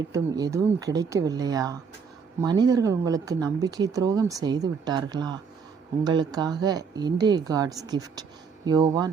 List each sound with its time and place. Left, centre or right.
0.1 s speech: centre